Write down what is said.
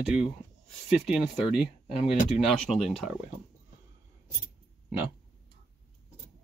Do 50 and a 30, and I'm going to do national the entire way home. No.